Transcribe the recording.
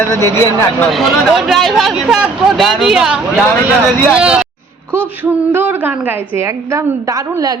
ও driver সাহেব কো দে দিয়া। খুব সুন্দর গান গাইছে, একদম দারুণ লাগে।